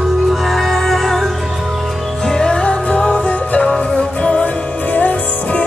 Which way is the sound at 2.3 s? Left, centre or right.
Centre.